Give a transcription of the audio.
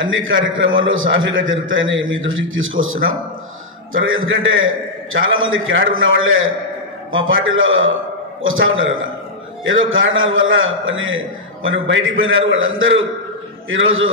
అన్ని కార్యక్రమాలు సాఫీగా జరుగుతాయని మీ దృష్టికి తీసుకొస్తున్నాం త్వరగా. ఎందుకంటే చాలామంది క్యాడర్ ఉన్న వాళ్ళే మా పార్టీలో వస్తూ ఉన్నారు అన్న. ఏదో కారణాల వల్ల కొన్ని మరి బయటికి పోయినారు. వాళ్ళందరూ ఈరోజు.